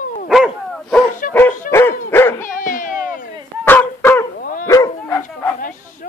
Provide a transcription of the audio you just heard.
Хорошо, хорошо. Умничка, хорошо.